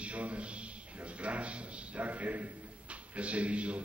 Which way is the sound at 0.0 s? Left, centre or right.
Right.